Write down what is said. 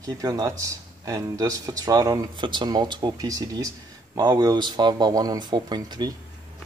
Keep your nuts, and this fits right on. It fits on multiple PCDs. My wheel is 5x114.3.